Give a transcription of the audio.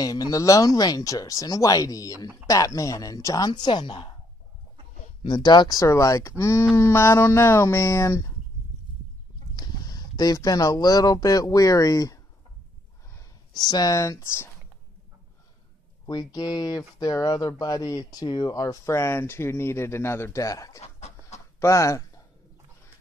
And the Lone Rangers and Whitey and Batman and John Cena. And the ducks are like, I don't know, man. They've been a little bit weary since we gave their other buddy to our friend who needed another duck. But